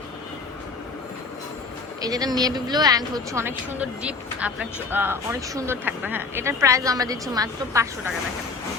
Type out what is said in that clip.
এই যেটা navy blue and হচ্ছে অনেক সুন্দর ডিপ, আপনার অনেক সুন্দর থাকবে। হ্যাঁ, এটার প্রাইস আমরা দিচ্ছি মাত্র 500 টাকা। দেখেন।